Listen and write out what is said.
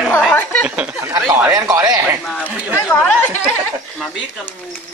Ăn cỏ đấy, ăn cỏ đấy. Mà ví dụ như mà biết.